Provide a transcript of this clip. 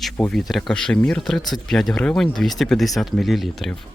Повітря Кашемір 35 гривень 250 мл.